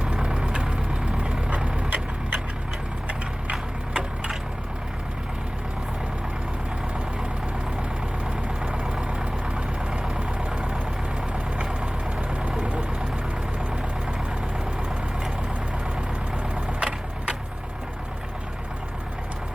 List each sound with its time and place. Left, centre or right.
0.0 s vehicle: centre
3.5 s a sound: centre
8.4 s vehicle: centre
16.6 s vehicle: centre